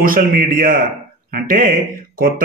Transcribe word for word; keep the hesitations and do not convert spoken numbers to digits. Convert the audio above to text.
Social media అంటే కొత్త.